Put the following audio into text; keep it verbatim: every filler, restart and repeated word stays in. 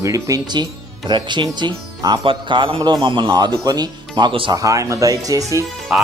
విడిపించి, రక్షించి, ఆపత్కాలంలో మమ్మల్ని ఆదుకొని మాకు సహాయము దయచేసి.